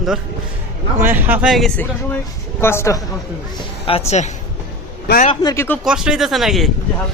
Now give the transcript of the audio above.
সুন্দর, মানে হাঁফায় গেছে, কষ্ট। আচ্ছা ভাই, আপনার কি খুব কষ্ট হইতেছে নাকি?